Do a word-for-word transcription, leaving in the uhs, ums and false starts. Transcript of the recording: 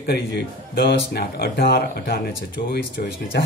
કરી જોઈએ. દસ ને આઠ અઢાર, અઢાર ને છ ચોવીસ, ચોવીસ ને ચાર.